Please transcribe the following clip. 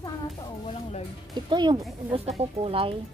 Sana to, oh, walang large. Ito yung gusto ko kulay.